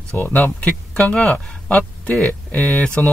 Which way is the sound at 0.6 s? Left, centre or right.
Centre.